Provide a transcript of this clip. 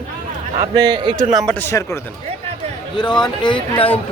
আপনি একটু নাম্বারটা শেয়ার করে দেন। 01892।